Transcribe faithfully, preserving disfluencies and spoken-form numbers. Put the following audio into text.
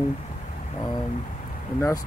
Um, and that's